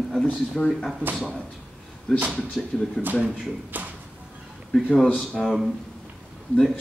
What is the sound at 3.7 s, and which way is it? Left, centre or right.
Speech, right.